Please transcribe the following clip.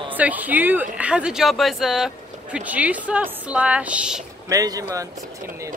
So Hugh has a job as a producer slash management team leader.